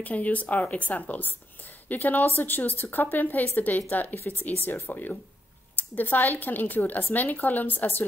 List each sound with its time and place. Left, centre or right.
0.0 s speech: left